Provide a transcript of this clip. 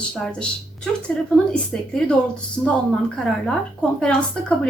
Türk tarafının istekleri doğrultusunda alınan kararlar konferansta kabul